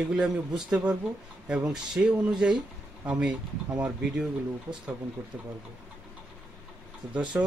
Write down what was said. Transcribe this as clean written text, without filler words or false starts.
সেগুলি আমি বুঝতে পারবো এবং সে অনুযায়ী আমি আমার ভিডিওগুলো উপস্থাপন করতে পারবো। তো দর্শক।